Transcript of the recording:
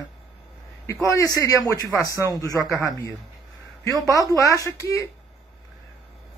E qual seria a motivação do Joca Ramiro? Riobaldo acha que